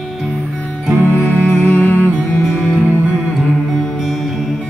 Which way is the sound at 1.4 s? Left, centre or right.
Left.